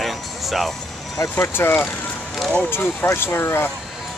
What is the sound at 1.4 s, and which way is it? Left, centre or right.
Speech, left.